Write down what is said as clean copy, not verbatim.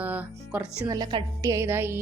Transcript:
കുറച്ച് നല്ല കട്ടിയായി ഇതാ.